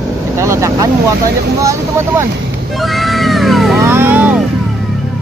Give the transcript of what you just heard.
Kita letakkan muatannya kembali teman-teman. Wow.